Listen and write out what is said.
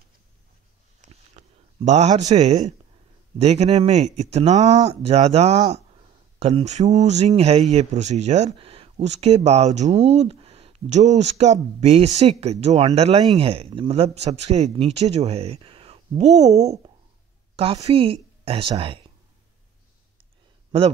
बाहर से देखने में इतना ज़्यादा कंफ्यूजिंग है ये प्रोसीजर, उसके बावजूद जो उसका बेसिक जो अंडरलाइंग है, मतलब सबसे नीचे जो है वो काफ़ी ऐसा है। मतलब।